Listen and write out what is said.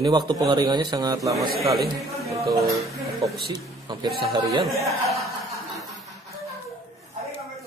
Ini waktu pengeringannya sangat lama sekali untuk epoxy, hampir seharian.